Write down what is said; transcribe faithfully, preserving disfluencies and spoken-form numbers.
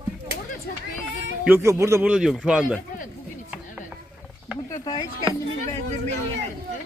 Orada çok bezdirme Yok yok, burada burada diyorum şu anda. Evet, bugün için evet. Burada daha hiç kendimiz bezdirmeyi yemedik.